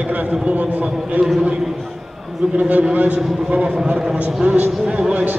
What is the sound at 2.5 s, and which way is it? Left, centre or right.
Speech, right.